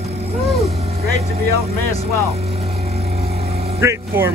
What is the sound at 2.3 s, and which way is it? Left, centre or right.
Vehicle, right.